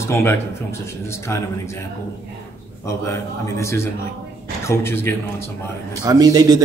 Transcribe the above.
Going back to the film session, this is kind of an example of that. I mean, this isn't like coaches getting on somebody. I mean, they did.